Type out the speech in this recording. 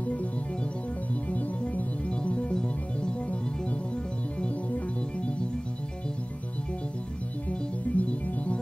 (no speech)